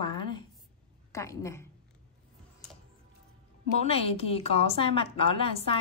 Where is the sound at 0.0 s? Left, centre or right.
Centre.